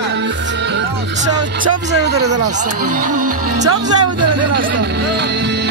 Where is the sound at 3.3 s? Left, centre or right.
Right.